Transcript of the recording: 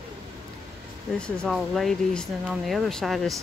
This is all ladies, and on the other side is